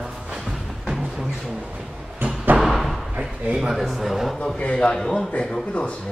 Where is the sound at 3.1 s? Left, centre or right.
Centre.